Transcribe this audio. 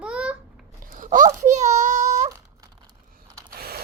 Bu. Of ya.